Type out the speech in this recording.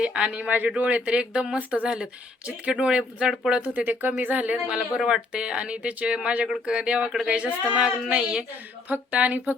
आणि माझे डोळे तर एकदम मस्त झालेत. जितके डोळे जड पडत होते ते कमी झालेत. मला बरं वाटते. आणि त्याचे माझ्याकडे देवाकडे काही जास्त मागणं नाहीये, फक्त आणि फक्त.